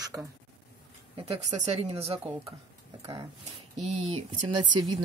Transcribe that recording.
Это, кстати, Аринина заколка такая. И в темноте видно,